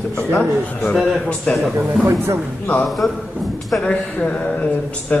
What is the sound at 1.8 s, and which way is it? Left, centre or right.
A man's voice, centre.